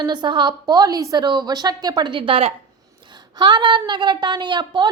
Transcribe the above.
ಸಹ ಪೊಲೀಸರು ವಶಕ್ಕೆ ಪಡೆದಿದ್ದಾರೆ. ಆರ್ಆರ್ ನಗರ ಠಾಣೆಯ.